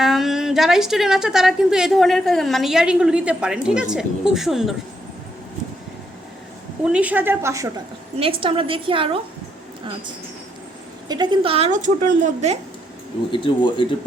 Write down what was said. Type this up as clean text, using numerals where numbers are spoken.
যারা স্টুডেন্ট আছে তারা কিন্তু এই ধরনের মানে ইয়াররিংগুলো নিতে পারেন, ঠিক আছে? নিতে পারবেন। খুব সুন্দর, 19,500 টাকা। নেক্সট আমরা দেখি আরও। আচ্ছা, এটা কিন্তু আরও ছোটোর মধ্যে। এবং এটা।